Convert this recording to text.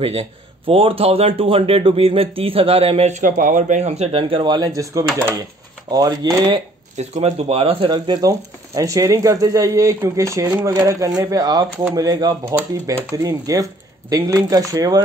भेजें। 4200 रुपीज़ में 30,000 mAh का पावर बैंक हमसे डन करवा लें जिसको भी चाहिए। और ये इसको मैं दोबारा से रख देता हूँ एंड शेयरिंग करते जाइए, क्योंकि शेयरिंग वगैरह करने पे आपको मिलेगा बहुत ही बेहतरीन गिफ्ट, डिंगलिंग का शेवर।